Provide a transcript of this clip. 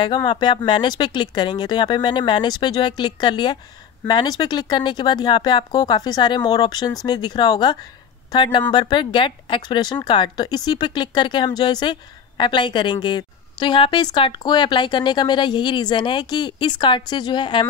वहाँ पे आप मैनेज पे क्लिक करेंगे। तो यहाँ पे मैंने मैनेज पे जो है क्लिक कर लिया है। मैनेज पे क्लिक करने के बाद यहाँ पे आपको काफ़ी सारे मोर ऑप्शंस में दिख रहा होगा, थर्ड नंबर पर gate expression card, तो इसी पे क्लिक करके हम जो है इसे अप्लाई करेंगे। तो यहाँ पे इस कार्ड को अप्लाई करने का मेरा यही रीज़न है कि इस कार्ड से जो है।